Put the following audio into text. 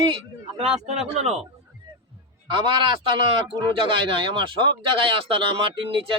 আপনার আস্তানা কোন? আমার আস্তানা কোনো জায়গায় নাই, আমার সব জায়গায় আস্তানা, মাটির নিচে।